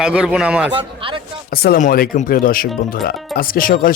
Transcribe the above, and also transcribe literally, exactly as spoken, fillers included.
সাগর পোনা মাছ। আসসালামু আলাইকুম প্রিয় দর্শক বন্ধুরা, আজকে সকাল।